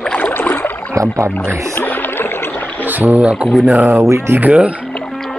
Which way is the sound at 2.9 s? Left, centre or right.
Right.